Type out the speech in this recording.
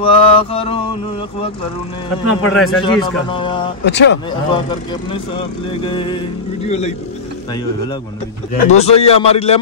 खत्मा पड़ रहा है सर जी इसका। अच्छा, अगवा करके अपने साथ ले गए। वीडियो लाई दोस्तों, ये हमारी।